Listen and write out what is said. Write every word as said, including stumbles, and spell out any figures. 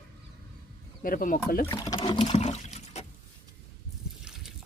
మిరప మొక్కలు.